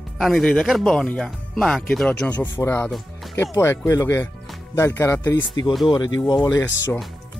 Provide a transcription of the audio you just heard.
Anidride carbonica, ma anche idrogeno solforato, che poi è quello che dà il caratteristico odore di uovo lesso.